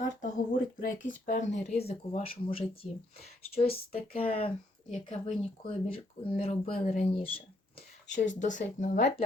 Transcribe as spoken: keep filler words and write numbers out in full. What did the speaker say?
Карта говорить про якийсь певний ризик у вашому житті. Щось таке, яке ви ніколи більш не робили раніше. Щось досить нове для.